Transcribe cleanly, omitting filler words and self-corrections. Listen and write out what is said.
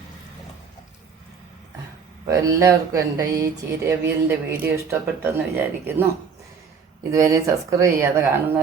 അപ്പോൾ എല്ലാവർക്കും എന്റെ ഈ ചീരയവിയലിന്റെ വീഡിയോ ഇഷ്ടപ്പെട്ടെന്ന് വിചാരിക്കുന്നു. ഇതുവരെ സബ്സ്ക്രൈബ് ചെയ്യാതെ കാണുന്ന